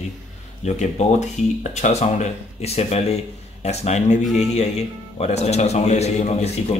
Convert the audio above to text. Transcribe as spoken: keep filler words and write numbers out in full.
जो कि बहुत ही अच्छा साउंड है। इससे पहले एस नाइन में भी यही आई है और अच्छा साउंड है, इसलिए उन्होंने इसी को।